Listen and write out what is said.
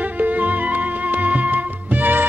(no speech)